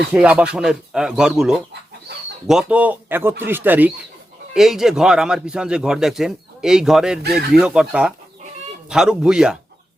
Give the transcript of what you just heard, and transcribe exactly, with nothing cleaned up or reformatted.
সেই আবাসনের আহ, ঘরগুলো গত একত্রিশ তারিখ এই যে ঘর, আমার পিছনে যে ঘর দেখছেন, এই ঘরের যে গৃহকর্তা ফারুক ভুইয়া।